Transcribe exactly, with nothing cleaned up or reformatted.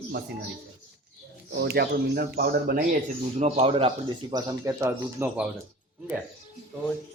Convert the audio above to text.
Machinery છે. તો જે આપણે મિનરલ પાવડર બનાવીએ છીએ, દૂધનો પાવડર, આપણે દેશી ભાષામાં કહેતા હોય દૂધનો પાવડર, સમજ્યા? તો.